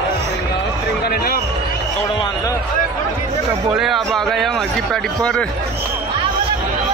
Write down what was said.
तो बोले अब आ गए हम हर की पैड़ी पर।